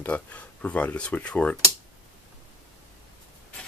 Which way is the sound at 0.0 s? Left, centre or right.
Left.